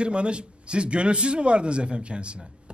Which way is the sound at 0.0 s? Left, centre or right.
Right.